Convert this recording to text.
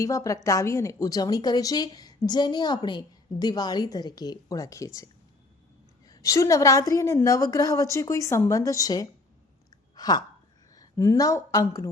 દીવા પ્રગટાવી અને ઉજવણી કરે છે, જેને આપણે દિવાળી તરીકે ઓળખીએ છીએ. શું નવરાત્રિ અને નવગ્રહ વચ્ચે કોઈ સંબંધ છે? હા, 9 અંકનું.